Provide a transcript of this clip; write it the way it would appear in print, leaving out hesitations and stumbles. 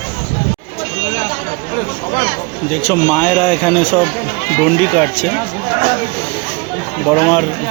দেখছো মায়েরা এখানে সব ডন্ডি কাটছে বড় মার।